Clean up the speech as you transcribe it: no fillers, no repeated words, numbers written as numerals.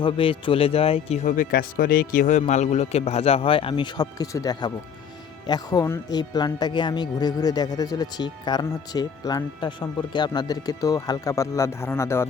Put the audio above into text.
কীভাবে চলে যায়, কীভাবে কাজ করে, কীভাবে মালগুলোকে ভাজা হয়, আমি সব কিছু দেখাবো। এখন এই প্ল্যান্টটাকে আমি ঘুরে ঘুরে দেখাতে চলেছি, কারণ হচ্ছে প্ল্যান্টটা সম্পর্কে আপনাদেরকে তো হালকা পাতলা ধারণা দেওয়া।